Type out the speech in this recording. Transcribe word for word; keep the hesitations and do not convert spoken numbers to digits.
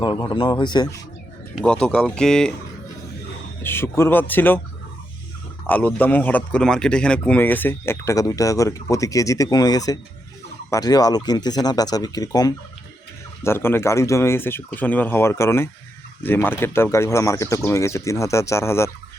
ঘটনা হয়েছে, গতকালকে শুক্রবার ছিল, আলুর দামও হঠাৎ করে মার্কেটে এখানে কমে গেছে, এক টাকা দুই টাকা করে প্রতি কেজিতে কমে গেছে। পাটিরাও আলু কিনতেছে না, বেচা বিক্রি কম, যার কারণে গাড়ি জমে গেছে। শুক্র শনিবার হওয়ার কারণে যে মার্কেটটা, গাড়ি ভাড়া মার্কেটটা কমে গেছে তিন হাজার চার হাজার।